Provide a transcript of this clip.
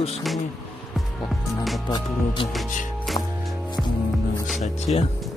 Как-то надо попробовать на высоте.